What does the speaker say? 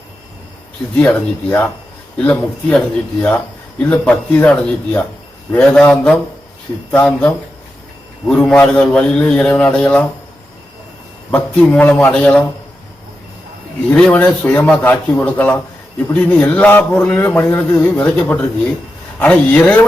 சித்தி அடைஞ்சிட்டியா, இல்லை முக்தி அடைஞ்சிட்டியா, இல்லை பக்தி தான் அடைஞ்சிட்டியா? வேதாந்தம், சித்தாந்தம், குருமார்கள் வழியில இறைவன் அடையலாம், பக்தி மூலமா அடையலாம், இறைவனே சுயமா காட்சி கொடுக்கலாம். இப்படின்னு எல்லா பொருளிலும் மனிதனுக்கு விதைக்கப்பட்டிருக்கு. ஆனா இறைவன்.